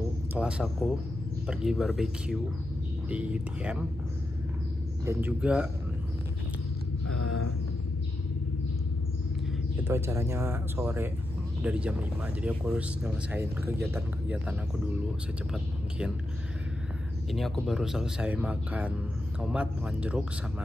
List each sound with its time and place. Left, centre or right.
0.3 s speech: centre
5.0 s speech: centre
7.1 s a sound: left
9.8 s speech: centre
17.3 s speech: centre